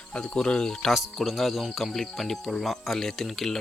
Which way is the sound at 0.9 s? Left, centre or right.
Centre.